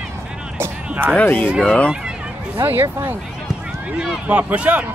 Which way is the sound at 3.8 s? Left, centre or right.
Centre.